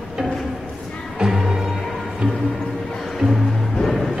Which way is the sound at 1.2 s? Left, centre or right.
Centre.